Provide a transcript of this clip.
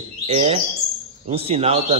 É um sinal também.